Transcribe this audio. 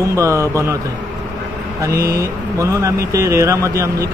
Room बनवत आहे आणि म्हणून आम्ही ते रेरामध्ये आमची.